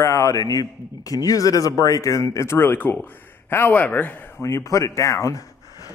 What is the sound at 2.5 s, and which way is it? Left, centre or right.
Speech, left.